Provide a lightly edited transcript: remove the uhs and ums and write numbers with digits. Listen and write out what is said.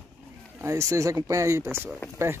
Aí vocês acompanham aí, pessoal. Perto.